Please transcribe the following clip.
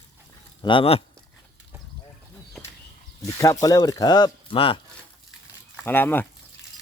มา มา สวัสดีครับ ก็เร็ว สวัสดีครับ มา มาละมา